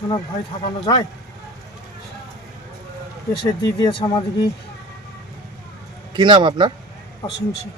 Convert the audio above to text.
কোনো ভয় থাকানো যায়? এসে দিয়ে দিয়েছে আমাদেরকে। কি নাম আপনার? অসীম শেখ।